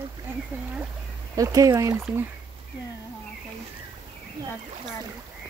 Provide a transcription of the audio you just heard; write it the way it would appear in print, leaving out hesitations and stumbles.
Enseñar. ¿El qué iban a enseñar? ¿Quiénes son aquellos?